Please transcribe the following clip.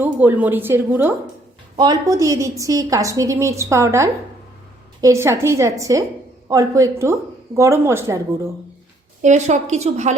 গোলমরিচের গুঁড়ো, অল্প দিয়ে দিচ্ছি কাশ্মীরি মির্চ পাউডার, এর সাথেই যাচ্ছে অল্প একটু গরম মশলার গুঁড়ো। এবার সব কিছু ভালো